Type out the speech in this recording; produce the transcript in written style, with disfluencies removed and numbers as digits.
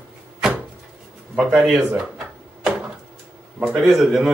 Бокорезы. Бокорезы длиной